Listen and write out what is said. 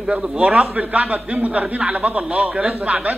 ورب الكعبة اتنين مدربين على باب الله. اسمع بس.